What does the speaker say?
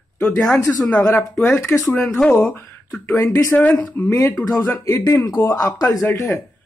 तो ध्यान से सुनना, अगर आप 12th के स्टूडेंट हो तो 27 मई 2018 को आपका रिजल्ट है।